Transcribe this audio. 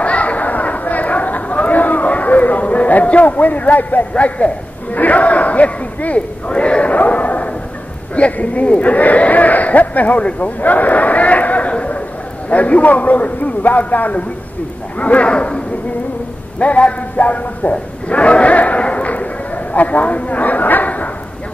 And Job waited right back, right there. Yes, he did. Yes, he did. Help me, Holy Ghost. If you want to know the truth, if I was down the wheat street now, man, I'd be shouting myself. That's all.